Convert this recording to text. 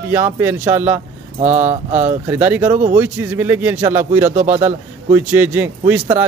यहाँ पे इंशाल्लाह ख़रीदारी करोगे वही चीज़ मिलेगी इंशाल्लाह, कोई रद्दोबदल, कोई चेंजिंग, कोई इस तरह।